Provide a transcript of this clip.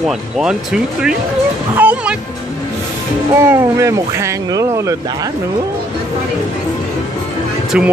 One, one, two, three. Oh my. Oh man, một hàng nữa thôi là đã nữa. Two more.